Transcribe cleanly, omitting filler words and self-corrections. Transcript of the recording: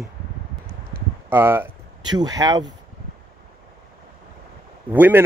To have women